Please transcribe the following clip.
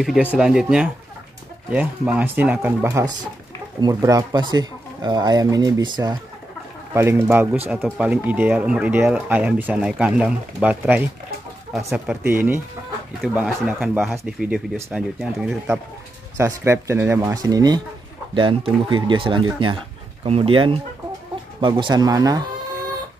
Video selanjutnya ya, Bang Astin akan bahas umur berapa sih ayam ini bisa paling bagus atau paling ideal, umur ideal ayam bisa naik kandang baterai seperti ini. Itu Bang Astin akan bahas di video-video selanjutnya. Untuk itu tetap subscribe channelnya Bang Astin ini dan tunggu video selanjutnya. Kemudian bagusan mana?